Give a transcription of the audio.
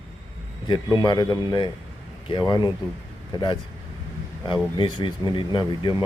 જેટલું મારે તમને કહેવાનું હતું, કદાચ આ 19-20 મિનિટના વિડીયોમાં.